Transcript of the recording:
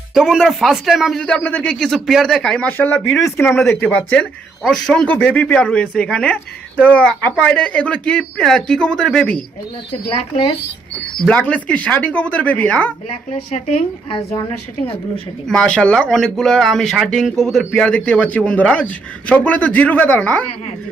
তো বন্ধুরা, first time আমি যদি আপনাদেরকে কিছু পেয়ার দেখাই, মার্শাল্লাহ ভিডিও স্ক্রিন আপনারা দেখতে পাচ্ছেন অসংখ্য বেবি পেয়ার রয়েছে এখানে। তো আপা, এগুলো কি কি কবুতরের বেবি? এগুলো হচ্ছে ব্ল্যাকলেস। ব্ল্যাকলেস কি শার্টিং কবুতরের বেবি না? ব্ল্যাকলেস শার্টিং আর ঝর্ণা শার্টিং আর ব্লু শার্টিং। মাশাল্লাহ, অনেকগুলো আমি শার্টিং কবুতর পেয়ার দেখতে পাচ্ছি বন্ধুরা। সবগুলো তো জিরো ফেদার না? হ্যাঁ।